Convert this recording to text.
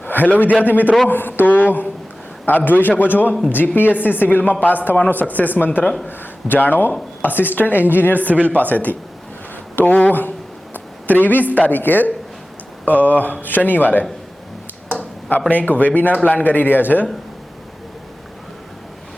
Hello વિદ્યાર્થી મિત્રો, તો આપ જોઈ શકો છો, જીપીએસસી સિવિલમાં પાસ થવાનો સક્સેસ મંત્ર જાણો assistant engineer civil પાસેથી. તો 23 તારીખે શનિવારે આપણે એક વેબિનાર પ્લાન કરી રહ્યા છે.